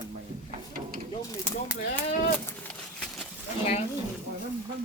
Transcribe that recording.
จมนี่จมแล้ว มัน